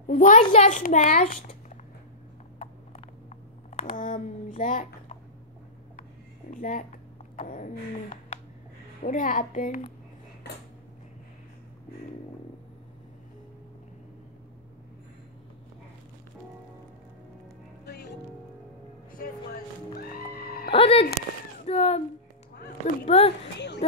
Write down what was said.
Why is that smashed? Zach, what happened? Oh, the